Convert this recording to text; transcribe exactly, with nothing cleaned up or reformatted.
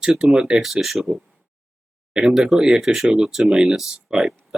হচ্ছে তোমার এক্স এর সহগ। এখন দেখো, এই এক্স এর সহগ হচ্ছে মাইনাস ফাইভ।